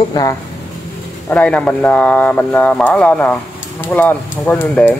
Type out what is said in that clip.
Nè, ở đây là mình mở lên nè, không có lên, không có lên điện.